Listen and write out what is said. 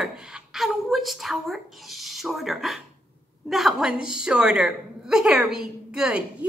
And which tower is shorter? That one's shorter. Very good.